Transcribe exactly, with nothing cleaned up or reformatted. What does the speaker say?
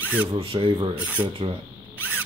Servo saver, et cetera.